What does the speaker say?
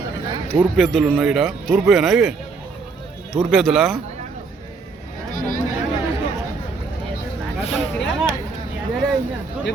తూర్పు ఎద్దులు ఉన్నాయి ఈడ. తూర్పు ఇవి? తూర్పు ఎద్దులా?